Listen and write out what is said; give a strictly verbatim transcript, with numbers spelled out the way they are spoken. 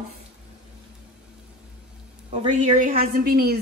Over here, it hasn't been easy.